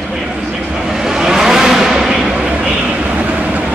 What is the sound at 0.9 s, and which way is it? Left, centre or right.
Vehicle, centre.